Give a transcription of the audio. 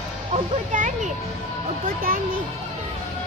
Uncle Danny. Uncle Danny.